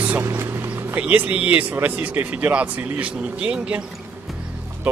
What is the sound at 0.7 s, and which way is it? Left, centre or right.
Speech, right.